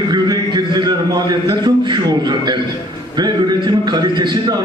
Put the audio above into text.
Gübre girdiler, maliyetler çok düşük olacak. Evet. Ve üretimin kalitesi de